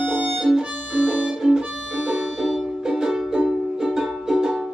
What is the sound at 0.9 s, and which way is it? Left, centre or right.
Music, right.